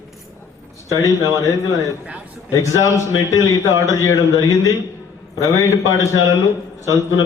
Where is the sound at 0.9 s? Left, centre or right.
Left.